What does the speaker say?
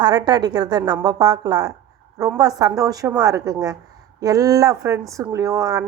அரட்டை அடிக்கிறத நம்ம பார்க்கலாம். ரொம்ப சந்தோஷமாக இருக்குங்க. எல்லா ஃப்ரெண்ட்ஸுங்களையும்.